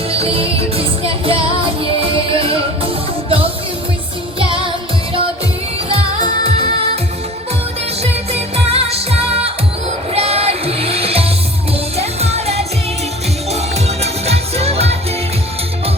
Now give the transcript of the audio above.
Пісня грає, доки ми сім'я, ми родина, буде жити наша Україна, будемо радіти, будемо танцювати.